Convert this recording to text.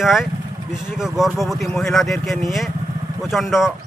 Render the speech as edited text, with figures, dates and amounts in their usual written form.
হয়, বিশেষ করে গর্ভবতী মহিলাদেরকে নিয়ে প্রচণ্ড।